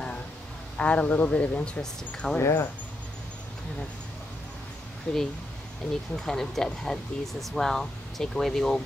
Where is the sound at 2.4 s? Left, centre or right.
Left.